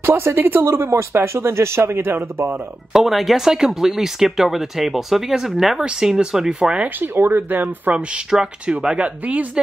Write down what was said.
Plus, I think it's a little bit more special than just shoving it down at the bottom. Oh, and I guess I completely skipped over the table. So if you guys have never seen this one before, I actually ordered them from Structube. I got these